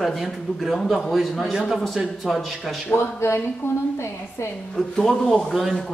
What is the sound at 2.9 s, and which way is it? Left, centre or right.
Speech, left.